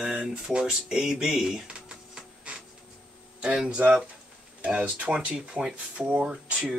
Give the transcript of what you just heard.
And force AB ends up as 20.42